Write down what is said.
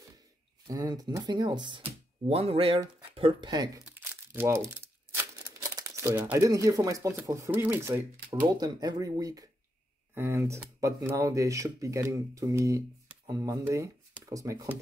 And nothing else. One rare per pack. Wow. So yeah, I didn't hear from my sponsor for 3 weeks. I wrote them every week, but now they should be getting to me on Monday because my contact